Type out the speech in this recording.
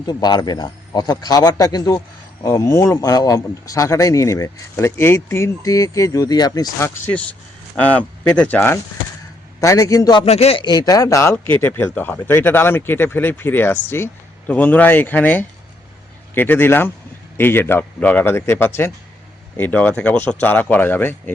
বাড়বে না, অর্থাৎ খাবারটা কিন্তু মূল শাখাটাই নিয়ে নেবে। তাহলে এই তিনটেকে যদি আপনি সাকসেস পেতে চান তাহলে কিন্তু আপনাকে এটা ডাল কেটে ফেলতে হবে। তো এটা ডাল আমি কেটে ফেলেই ফিরে আসছি। তো বন্ধুরা এখানে কেটে দিলাম। এই যে ডগাটা দেখতে পাচ্ছেন, এই ডগা থেকে অবশ্য চারা করা যাবে।